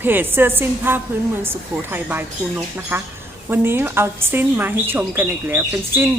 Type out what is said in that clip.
เพจเสื้อซิ่นผ้าพื้นเมืองสุโขทัย by ครูนกนะคะ วันนี้เอาซิ่นมาให้ชมกันอีกแล้ว เป็นซิ่น